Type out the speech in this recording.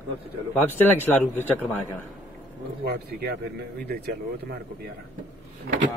वापसी चलो। वापस चलना कि सलारू के चक्कर मार के आना? वापसी क्या, फिर मैं इधर चलो तुम्हारे को भी यार।